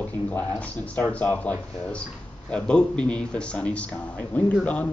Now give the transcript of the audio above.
Looking Glass, and it starts off like this. A boat beneath a sunny sky lingered on.